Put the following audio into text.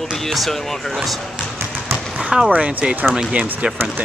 We'll be used to it. It won't hurt us. How are NCAA tournament games different than